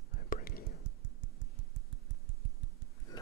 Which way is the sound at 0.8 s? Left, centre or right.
Right.